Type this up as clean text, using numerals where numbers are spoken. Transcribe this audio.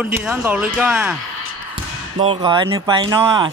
Nrig txhob ntaus li koj, ntaus kom nws pais no.